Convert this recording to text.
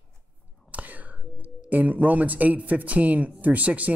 In Romans 8:15 through 16,